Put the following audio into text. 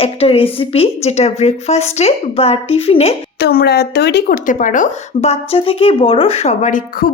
একটা রেসিপি যেটা ব্রেকফাস্টে বা টিফিনে তোমরা তৈরি করতে পারো। বাচ্চা থেকে বড় সবারই খুব।